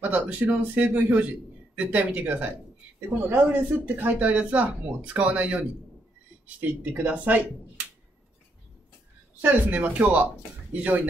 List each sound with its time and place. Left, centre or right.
0.0 s speech: right
9.7 s speech: right